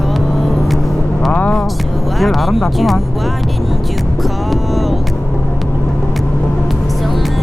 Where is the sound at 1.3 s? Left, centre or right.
Centre.